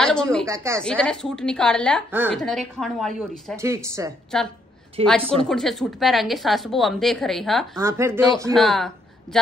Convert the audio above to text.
चल मम्मी, इतने सूट निकाल ले। हाँ। इतने रे खाण वाली हो रही सै। ठीक सै। चल। आज कौन कौन से सूट पहरेंगे सास बहू, हम देख रहे हैं। हाँ, फिर तो देखियो। हाँ।